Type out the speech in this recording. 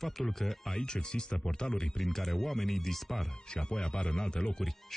Faptul că aici există portaluri prin care oamenii dispar și apoi apar în alte locuri.